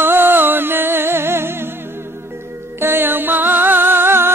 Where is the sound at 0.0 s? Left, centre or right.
Right.